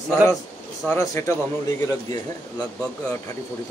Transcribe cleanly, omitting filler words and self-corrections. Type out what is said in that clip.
सारा सेटअप हम लोग लेके रख दिए हैं, लगभग 30-40।